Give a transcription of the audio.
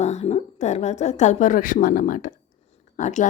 వాహనం, తర్వాత కల్పవృక్షం అన్నమాట. అట్లా.